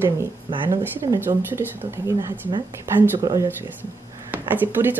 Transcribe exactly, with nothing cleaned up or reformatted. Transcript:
기름이 많은 거 싫으면 좀 줄이셔도 되기는 하지만 이렇게 반죽을 올려주겠습니다. 아직 불이